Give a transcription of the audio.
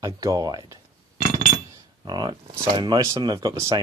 A guide. Alright, so most of them have got the same